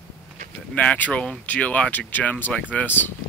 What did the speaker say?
Natural geologic gems like this.